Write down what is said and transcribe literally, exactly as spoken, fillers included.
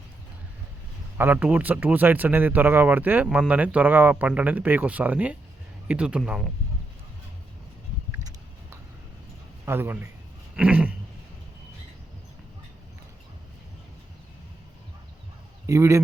అలా two two sides అనేది త్వరగా పడితే మందు అనేది త్వరగా పంట అనేది పైకి వస్తుందని ఇత్తుతున్నాము. అదిగోండి. ఈ వీడియో.